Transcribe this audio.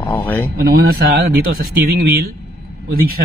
Okay. Unang-una sa ano, dito sa steering wheel, original.